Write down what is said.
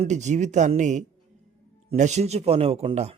జీవితాన్ని నశించిపోనివ్వకుండా.